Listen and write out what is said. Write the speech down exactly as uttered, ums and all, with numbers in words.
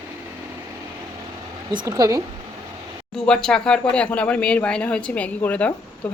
Biscuit খাবি? দুবার চা খাওয়ার পরে এখন আবার মেয়ের বায়না হয়েছে ম্যাগি করে দাও। তো।